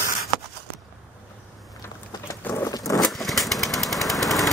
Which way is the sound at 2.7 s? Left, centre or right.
Left.